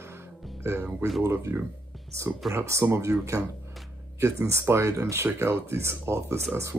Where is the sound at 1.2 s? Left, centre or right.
Right.